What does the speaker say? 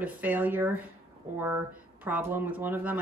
Of failure or problem with one of them.